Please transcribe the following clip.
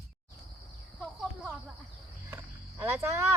เขาครบรอบละ เอาละเจ้า